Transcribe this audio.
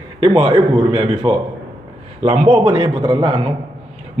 Ịma ekwuru m ya before la mgbe ọbụla ị pụtara la anụ.